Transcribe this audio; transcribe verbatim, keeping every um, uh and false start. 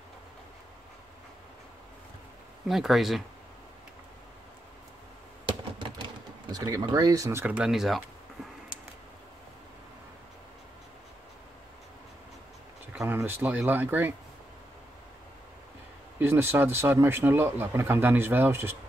No crazy. I'm just gonna get my greys and I'm just gonna blend these out. So come in with a slightly lighter grey. Using the side to side motion a lot, like when I come down these valves, just